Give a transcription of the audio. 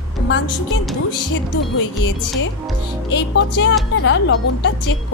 মাংস কিন্তু সেদ্ধ হয়ে গিয়েছে। এই পর্যায়ে আপনারা লবণটা চেক।